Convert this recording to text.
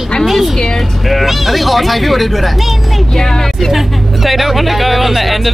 I'm too scared. Yeah. I think all Thai people, they do that. Yeah. They don't want to go on the end of